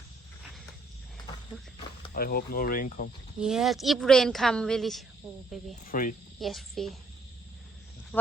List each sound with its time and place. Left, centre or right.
2.1 s speech: left
3.4 s speech: centre
5.8 s speech: left
6.4 s speech: centre
8.1 s speech: centre